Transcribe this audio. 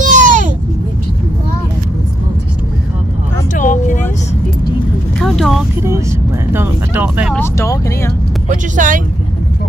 We ripped through one of the airport's multi-story car parks. How dark it is. How dark it is. Well, don't look that dark there, but it's dark in here. What'd you say?